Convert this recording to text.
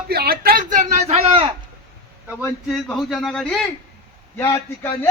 अटक जर नाही झाला तर वंचित बहुजन आघाडी या ठिकाणी.